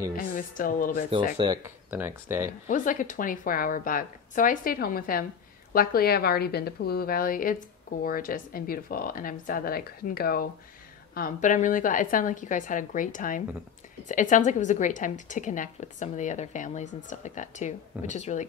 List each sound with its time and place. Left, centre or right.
0.2 s a woman's voice: left
1.4 s speech: centre
2.7 s a woman's voice: left